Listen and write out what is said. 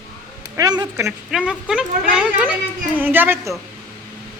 এরম ভাব কেন, এরম ভাব কেন, এরম ভাব কেন? যাবে তো।